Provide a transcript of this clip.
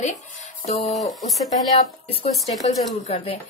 तो उससे पहले आप इसको स्टेपल जरूर कर दें।